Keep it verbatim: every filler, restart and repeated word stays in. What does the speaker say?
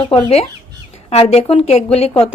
করবে। আর দেখুন কেকগুলি কত।